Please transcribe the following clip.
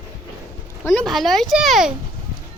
অন্য ভালো হয়েছে।